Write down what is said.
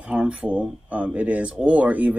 harmful it is, or even